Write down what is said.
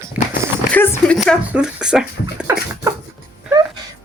Nasıl bir tatlılık sen?